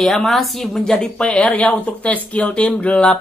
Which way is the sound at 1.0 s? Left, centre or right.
Left.